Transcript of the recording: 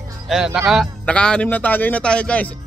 Eh, naka-anim na tagay na tayo, guys.